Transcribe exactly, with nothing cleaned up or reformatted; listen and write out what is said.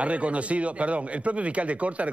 Ha reconocido, perdón, el propio fiscal de Corte.